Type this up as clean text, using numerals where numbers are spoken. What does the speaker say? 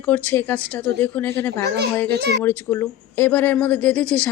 করছি এই কাজটা। তো দেখুন এখানে ভাঙা হয়ে গেছে মরিচগুলো। এবার এর মধ্যে দিয়ে দিচ্ছি।